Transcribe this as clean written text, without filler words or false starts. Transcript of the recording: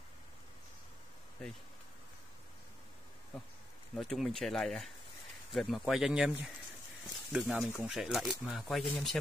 Đây. Nói chung mình sẽ lại gần mà quay cho anh em chứ. Đường nào mình cũng sẽ lại mà quay cho anh em xem.